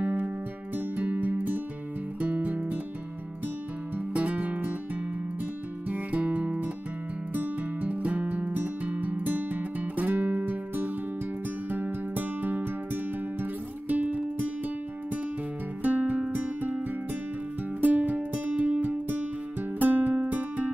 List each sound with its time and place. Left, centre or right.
0.0 s music: right
4.1 s music: right
5.9 s music: right
15.8 s music: right